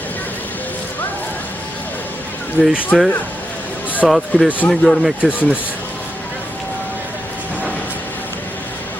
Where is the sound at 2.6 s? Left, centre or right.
Left.